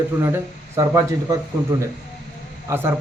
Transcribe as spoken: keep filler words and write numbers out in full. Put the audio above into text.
ఎట్లుండే సర్పంచ్ ఇంటి పక్కకు ఉంటుండే. ఆ సర్పంచ్.